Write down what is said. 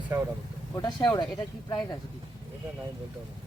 ওটা শেওড়া। এটা কি প্রাইস আছে কি? এটা নাই বলতে পারবো।